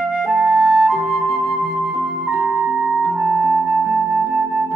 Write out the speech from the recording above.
(no speech)